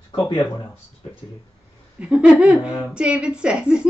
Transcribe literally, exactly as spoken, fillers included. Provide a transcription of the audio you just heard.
Copy everyone else, respectively. Um, David says it's